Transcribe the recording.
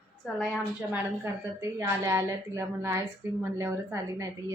चला, हे आमच्या मॅडम करतात ते. आल्या आल्या तिला मला आईस्क्रीम म्हणल्यावरच आली, नाही तर.